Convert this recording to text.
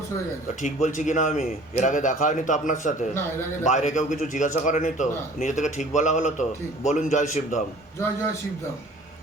হয়ে গেছে। তো ঠিক বলছি কিনা আমি? এর আগে দেখা হয়নি তো আপনার সাথে? না, এর আগে দেখা বাইরে কেউ কিছু জিজ্ঞাসা করেনি তো? না। নিজে থেকে ঠিক বলা হলো তো? ঠিক। বলুন জয় শিবধাম। জয় জয় শিবধাম।